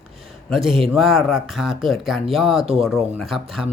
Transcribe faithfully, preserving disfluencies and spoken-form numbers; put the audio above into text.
เราจะเห็นว่าราคาเกิดการย่อตัวลงนะครับทำ